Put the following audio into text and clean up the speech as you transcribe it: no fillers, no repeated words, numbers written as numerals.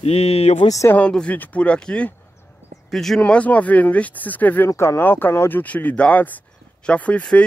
E eu vou encerrando o vídeo por aqui, pedindo mais uma vez, não deixe de se inscrever no canal, canal de utilidades. Já foi feito.